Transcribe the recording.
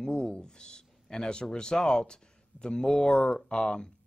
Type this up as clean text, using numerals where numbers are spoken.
Moves. And as a result, the more